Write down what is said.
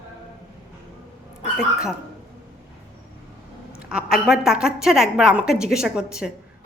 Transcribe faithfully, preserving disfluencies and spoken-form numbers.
অপেক্ষা, একবার তাকাচ্ছে আর একবার আমাকে জিজ্ঞাসা করছে।